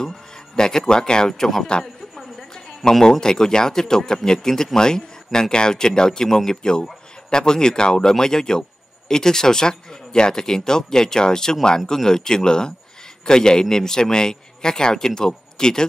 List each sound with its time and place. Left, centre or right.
0.6 s a man's voice: centre